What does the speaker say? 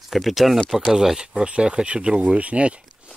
Капитально показать. Просто я хочу другую снять.